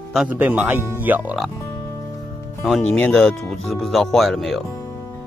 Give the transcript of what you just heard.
但是被蚂蚁咬了，然后里面的组织不知道坏了没有。